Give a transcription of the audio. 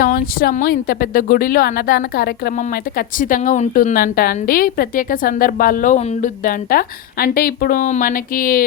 సంవత్సరము ఇంత పెద్ద గుడిలో అన్నదాన కార్యక్రమం అయితే ఖచ్చితంగా ఉంటుందంట అండి. ప్రత్యేక సందర్భాల్లో ఉండుద్దంట. అంటే ఇప్పుడు మనకి.